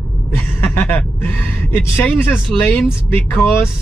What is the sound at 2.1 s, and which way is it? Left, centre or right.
Speech, left.